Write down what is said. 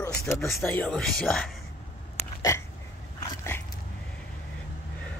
Просто достаем и все.